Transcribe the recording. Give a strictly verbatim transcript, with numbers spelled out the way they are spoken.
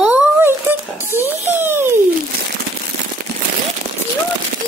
এটা কি?